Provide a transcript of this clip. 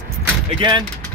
Again,